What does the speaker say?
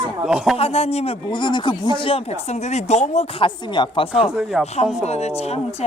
하나님을 모르는 그 무지한 백성들이 너무 가슴이 아파서 가슴이 아파서. 한글을 창제.